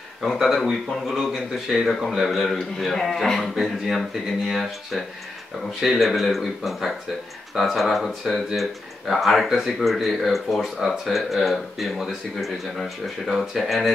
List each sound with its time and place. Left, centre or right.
0.2 s a man's voice: centre